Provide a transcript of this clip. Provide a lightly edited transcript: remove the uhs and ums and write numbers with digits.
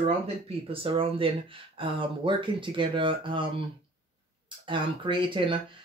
Surrounding people, surrounding, working together, creating.